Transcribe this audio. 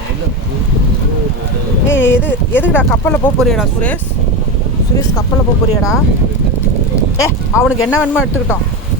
ஏய், எதுக்குடா கப்பலில் போக போறியாடா சுரேஷ்? சுரேஷ் கப்பலில் போக போறியாடா? ஏ, அவனுக்கு என்ன வேணுமோ எடுத்துக்கிட்டோம்.